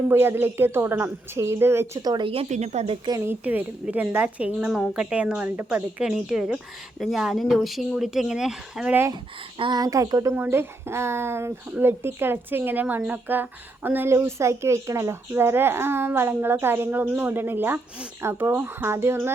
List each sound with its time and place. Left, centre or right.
0.1 s speech: right
2.0 s speech: right
3.4 s a woman's voice: centre
9.6 s speech: right
9.8 s speech: right
10.3 s a woman's voice: right